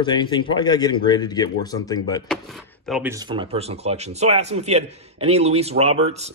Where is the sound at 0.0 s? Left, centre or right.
Centre.